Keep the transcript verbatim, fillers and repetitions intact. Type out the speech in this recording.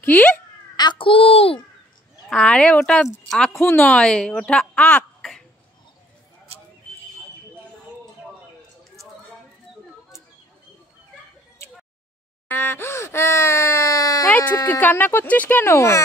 কি? আখ। আরে ওটা আখ নয়, ওটা আখ। এই ছুটকি, কান্না করছিস কেন?